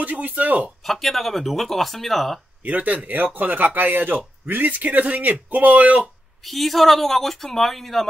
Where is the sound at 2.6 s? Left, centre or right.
Right.